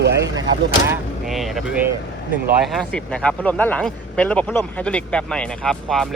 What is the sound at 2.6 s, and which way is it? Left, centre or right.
Speech, centre.